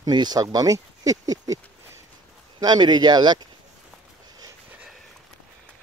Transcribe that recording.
Műszakba, mi? Nem irigyellek.